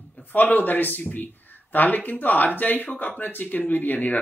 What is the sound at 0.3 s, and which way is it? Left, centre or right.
Speech, left.